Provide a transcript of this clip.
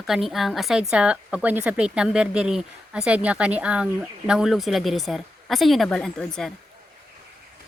Kani ang aside sa pagkuan niyo sa plate number diri, aside nga kani ang nahulog sila diri, sir. Asa niyo nabal-an tuod, sir?